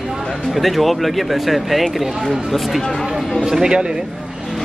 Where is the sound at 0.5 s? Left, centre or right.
Centre.